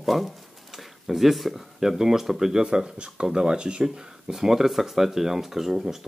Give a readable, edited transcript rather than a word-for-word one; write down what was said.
Опа. Здесь, я думаю, что придется колдовать чуть-чуть. Но смотрится, кстати, я вам скажу, ну, что